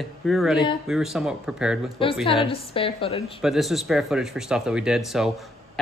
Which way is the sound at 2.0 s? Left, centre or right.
Centre.